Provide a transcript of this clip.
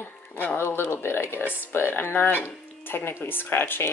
Well, a little bit, I guess, but I'm not technically scratching.